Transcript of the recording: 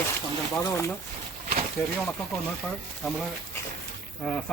Fungal ബാധ വന്ന് ചെറിയ ഉണക്കൊക്കെ വന്നപ്പോൾ നമ്മൾ.